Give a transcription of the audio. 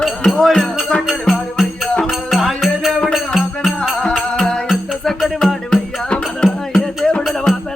ఓ ఎంత చక్కని వాడివయ్యా మరలా ఏ దేవుడు ఆపెనా? ఎంత చక్కటి వాడివయ్యా మరలా ఏ దేవుడల.